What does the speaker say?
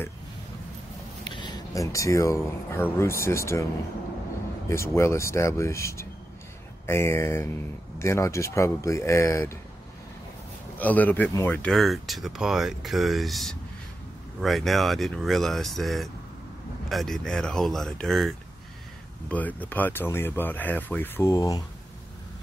Until her root system is well established, and then I'll just probably add a little bit more dirt to the pot, because right now I didn't realize that I didn't add a whole lot of dirt, but the pot's only about halfway full.